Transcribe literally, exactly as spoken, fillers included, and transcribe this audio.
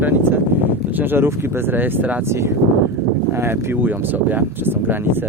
Granicę, to ciężarówki bez rejestracji e, piłują sobie przez tą granicę.